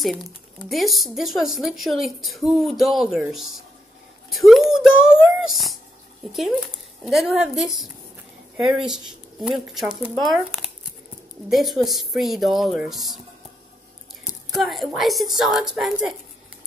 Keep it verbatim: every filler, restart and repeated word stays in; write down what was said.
This this was literally two dollars. Two dollars? You kidding me? And then we have this Harry's milk chocolate bar. This was three dollars. God, why is it so expensive?